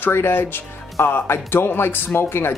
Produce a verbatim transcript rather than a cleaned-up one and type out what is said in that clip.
Straight edge. Uh, I don't like smoking. I